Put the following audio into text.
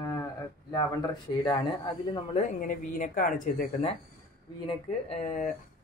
Lavender ഷെയ്ഡാണ്. അതിൽ നമ്മൾ ഇങ്ങനെ വീനക്കാണ് ചെയ്തേക്കുന്നത്. വീനക്ക്.